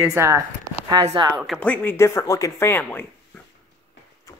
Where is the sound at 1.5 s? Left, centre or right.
Left.